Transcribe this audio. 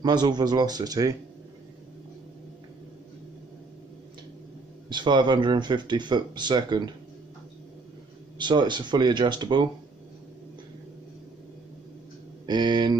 Muzzle velocity is 550 foot per second. Sights are fully adjustable in